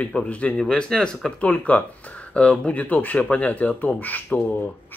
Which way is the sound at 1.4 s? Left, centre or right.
Left.